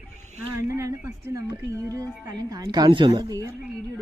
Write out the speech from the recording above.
ആ അണ്ണനാണ് ഫസ്റ്റ് നമുക്ക് ഈ ഒരു സ്ഥലം കാണിച്ചു തന്നെ. വേറൊരു വീഡിയോ.